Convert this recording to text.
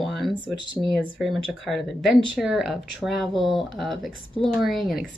Wands, which to me is very much a card of adventure, of travel, of exploring and